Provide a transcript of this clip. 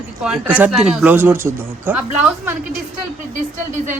ఒక్కసారి దీని బ్లౌజ్ కూడా చూద్దాం అక్క. ఆ బ్లౌజ్ మనకి డిజిటల్ డిజైన్.